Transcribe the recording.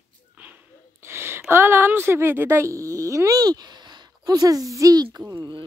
Ăla nu se vede, dar nu-i, cum să zic,